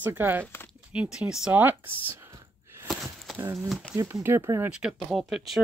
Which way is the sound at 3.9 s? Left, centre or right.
Right.